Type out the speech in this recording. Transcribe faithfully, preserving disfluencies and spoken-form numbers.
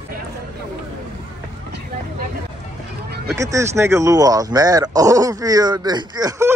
Look at this nigga Luos, mad old field nigga.